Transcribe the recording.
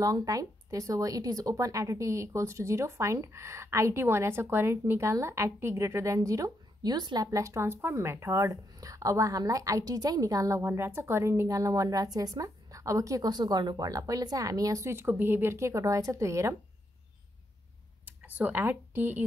Long time. त्यसो भए it is open at t equals to 0. Find IT भनेको छ करेन्ट निकाल्न at t greater than 0. Use Laplace transform method. अब हामीलाई IT चाहिँ निकाल्न भनिरहेको छ, करेन्ट निकाल्न भनिरहेको छ। यसमा अब के कसो गर्नु पर्ला? पहिला चाहिँ हामी यहाँ स्विचको बिहेभियर के रहेछ त्यो हेरौँ। So at t.